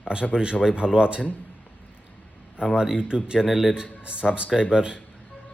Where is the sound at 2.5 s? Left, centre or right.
Right.